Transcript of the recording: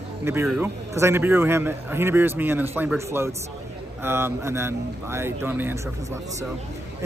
Nibiru, because I Nibiru him, he Nibirus me, and then Flamberge floats, and then I don't have any interruptions left, so.